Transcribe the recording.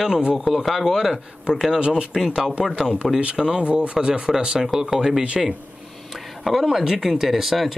Eu não vou colocar agora, porque nós vamos pintar o portão, por isso que eu não vou fazer a furação e colocar o rebite aí. Agora uma dica interessante.